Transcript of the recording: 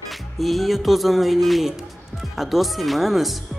E eu tô usando ele há 2 semanas.